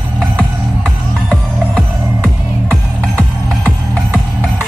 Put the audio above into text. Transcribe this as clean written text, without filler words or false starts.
(no speech)